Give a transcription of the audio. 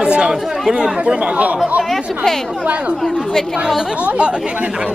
不是马克。 You have to pay. Wait, can you hold it? Oh, okay.